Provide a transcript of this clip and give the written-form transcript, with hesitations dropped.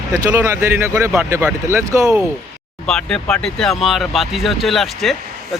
তো চলুন আর দেরি না করে বার্থডে পার্টিতে let's go. Birthday পার্টিতে আমার বাতিজা চলে আসছে। তো।